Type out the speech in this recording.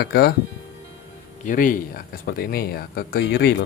Ke kiri ya, seperti ini ya, ke kiri lur.